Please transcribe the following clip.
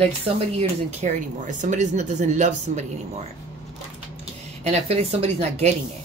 Like somebody here doesn't care anymore. Somebody doesn't love somebody anymore. And I feel like somebody's not getting it.